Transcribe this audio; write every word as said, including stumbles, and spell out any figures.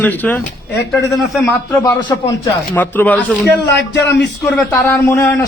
Next. একটা design আছে মাত্র বারোশো পঞ্চাশ। মাত্র বারোশো। আজকের লাইভ যারা মিস করবে, তারা আর মনে হয় না।